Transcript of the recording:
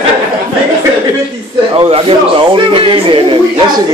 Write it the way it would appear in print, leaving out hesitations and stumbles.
Nigga said 50 Cent. Oh, I guess I'm the only nigga in there then. That shit.